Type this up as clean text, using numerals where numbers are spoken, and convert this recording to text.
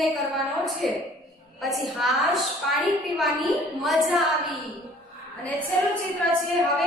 કરવાનો છે. પછી હાશ, પાણી પીવાની મજા આવી. અને છેલ્લું ચિત્ર છે હવે.